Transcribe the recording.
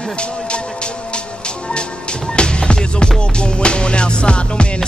There's a war going on outside, no man is.